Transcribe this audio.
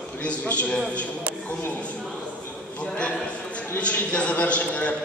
Прізвище я не чув. Кому? Включіть для завершення репліки.